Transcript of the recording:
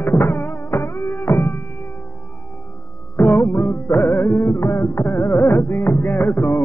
(no speech)